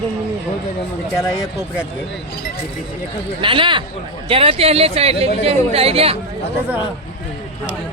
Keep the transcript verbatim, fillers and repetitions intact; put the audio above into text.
त्याला एक कोपऱ्यात घे. नाना, जरा ते हल्ले साईडले आयडिया.